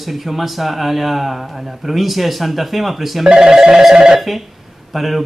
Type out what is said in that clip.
Sergio Massa a la provincia de Santa Fe, más precisamente a la ciudad de Santa Fe, para lo